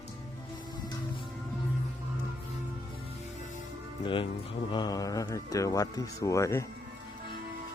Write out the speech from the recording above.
เดินเข้ามาเจอวัดที่สวย